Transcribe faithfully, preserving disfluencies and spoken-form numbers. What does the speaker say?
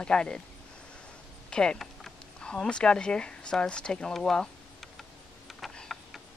Like I did. Okay, almost got it here. Sorry, it's taking a little while.